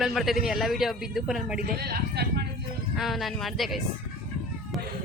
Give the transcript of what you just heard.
ಮಾಡ್ತಾಯಿದ್ದೀನಿ. ಎಲ್ಲ ವೀಡಿಯೋ ಬಿಂದು ಫೋನಲ್ಲಿ ಮಾಡಿದ್ದೆ. ಹಾಂ, ನಾನು ಮಾಡಿದೆ ಗೈಸ್.